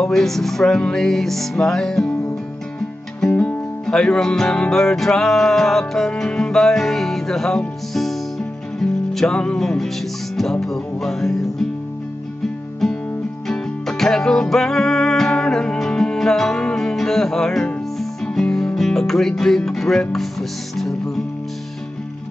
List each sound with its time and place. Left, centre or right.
0.0 s music: centre
3.3 s music: centre
3.8 s music: centre
13.5 s music: centre